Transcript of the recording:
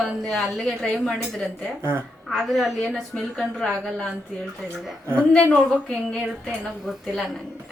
ಅಲ್ಲಿಗೆ ಟ್ರೈ ಮಾಡಿದ್ರಂತೆ, ಆದ್ರೆ ಅಲ್ಲಿ ಏನೋ ಸ್ಮೆಲ್ ಕಂಡ್ರೆ ಆಗಲ್ಲ ಅಂತ ಹೇಳ್ತಾ ಇದಾರೆ. ಮುಂದೆ ನೋಡ್ಬೇಕು ಹೆಂಗೆ ಇರುತ್ತೆ ಏನೋ ಗೊತ್ತಿಲ್ಲ ನಂಗೆ.